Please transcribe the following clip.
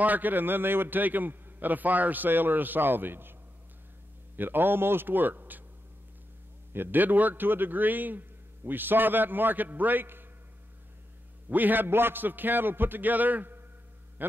Market, and then they would take them at a fire sale or a salvage. It almost worked. It did work to a degree. We saw that market break. We had blocks of cattle put together, and